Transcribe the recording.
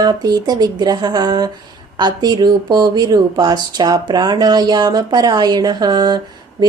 अतीतविग्रहः। अतिरूपो विरूपाश्च प्राणायामपरायणः।